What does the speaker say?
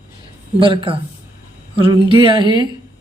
बरं का. रुंदी आहे.